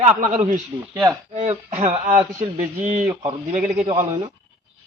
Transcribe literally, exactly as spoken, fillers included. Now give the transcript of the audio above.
আপোনাকে ৰখি আছিলোঁ। কিয়া? এই আ, কিছিল বেজি ঘৰত দিবা গ'লে কেই টকা লয় ন?